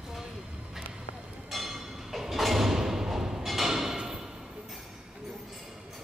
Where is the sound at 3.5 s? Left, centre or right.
Centre.